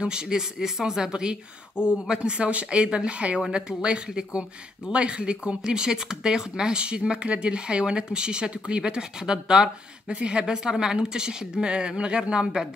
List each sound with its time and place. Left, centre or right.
0.0 s speech: centre